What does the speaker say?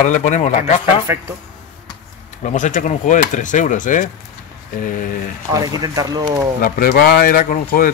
Ahora le ponemos la caja. Perfecto. Lo hemos hecho con un juego de 3 euros, ¿eh? Ahora hay que intentarlo. La prueba era con un juego de